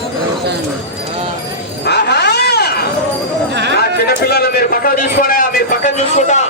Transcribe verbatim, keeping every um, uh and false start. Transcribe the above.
ఆహా! నా చిన్నపిల్లలు మీరు పక్కన తీసుకోండి, మీరు పక్కన చూసుకుంటా.